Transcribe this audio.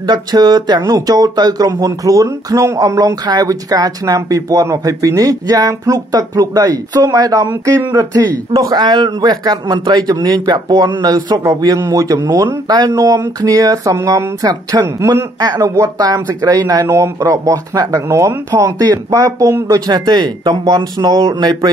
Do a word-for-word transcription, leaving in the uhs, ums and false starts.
ដឹកឈើទាំងនោះចូលទៅក្រុមហ៊ុនខ្លួនក្នុងអំឡុងខែវិច្ឆិកាឆ្នាំពីរពាន់ម្ភៃពីរនេះយ៉ាងភ្លូកទឹកភ្លូកដី។ សូមឯកឧត្តមគឹមរិទ្ធីដុសក្អែលវះកាត់មន្ត្រីជំនាញពាក់ព័ន្ធនៅស្រុករវៀងមួយចំនួនដែលនាំគ្នាសំងំស្ងាត់ឈឹងមិនអនុវត្តតាមសេចក្តីណែនាំរបស់ថ្នាក់ដឹកនាំផងទៀត។ បើពុំដូច្នេះទេ តំបន់ស្នូលនៃព្រៃ